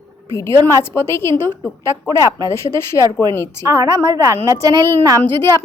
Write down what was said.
ভিডিওর মাঝপথেই কিন্তু টুকটাক করে আপনাদের সাথে শেয়ার করে নিচ্ছি। আর আমার রান্নার চ্যানেলের নাম যদি